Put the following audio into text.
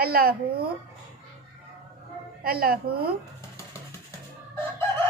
Allahu Allahu.